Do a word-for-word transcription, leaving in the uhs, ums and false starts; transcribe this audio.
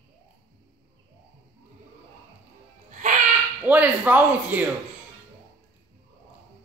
What is wrong with you?